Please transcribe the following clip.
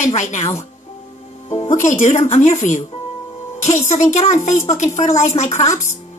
Right now. Okay, dude, I'm here for you. Okay, so then get on Facebook and fertilize my crops.